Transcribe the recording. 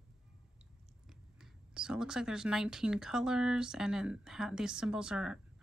So it looks like there's 19 colors, and these symbols are